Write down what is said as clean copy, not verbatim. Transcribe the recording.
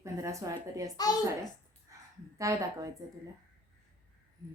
15-16 तरी असतील साड्या. काय दाखवायचं तुला?